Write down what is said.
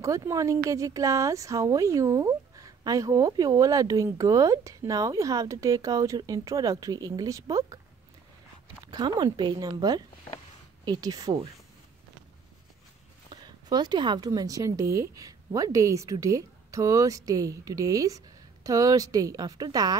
Good morning, KG class. How are you? I hope you all are doing good. Now you have to take out your introductory English book. Come on page number 84. First you have to mention day. What day is today? Thursday. Today is Thursday. After that,